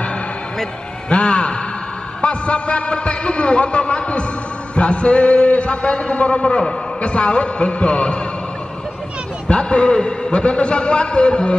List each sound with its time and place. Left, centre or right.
1.0 s a man's voice: left
6.1 s a man's voice: left
9.5 s a man's voice: left